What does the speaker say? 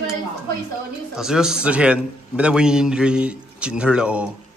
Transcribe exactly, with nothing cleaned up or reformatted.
但是有十天没得文艺的镜头了哦。